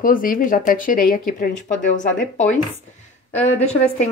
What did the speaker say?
Inclusive, já até tirei aqui pra gente poder usar depois. Deixa eu ver se tem.